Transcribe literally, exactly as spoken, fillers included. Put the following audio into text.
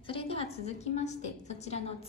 それでは続きまして、そちらの